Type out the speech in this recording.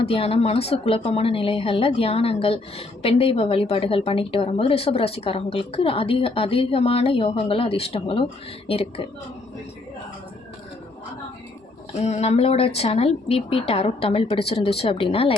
தியானம், மனசு குழப்பமான நிலைகளில் தியானங்கள், பெண் தெய்வ வழிபாடுகள் பண்ணிக்கிட்டு வரும்போது ரிஷபராசிக்காரங்களுக்கு அதிகமான யோகங்களும் அதிர்ஷ்டங்களும் இருக்குது. நம்மளோட channel VP tarot Tamil பிடிச்சிருந்துச்சு அப்படின்னா.